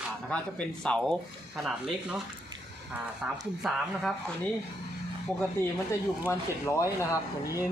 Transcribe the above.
นะครับจะเป็นเสาขนาดเล็กเนาะ3x3นะครับ ตัวนี้ ปกติมันจะอยู่ประมาณ700นะครับตัวนี้